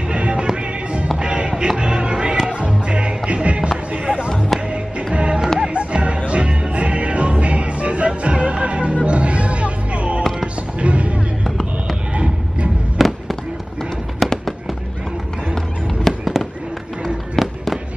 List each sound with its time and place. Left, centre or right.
0.1 s music: right
3.9 s a sound: right
4.6 s music: right
12.1 s a sound: right
12.9 s fireworks: centre
15.5 s fireworks: centre
17.0 s music: centre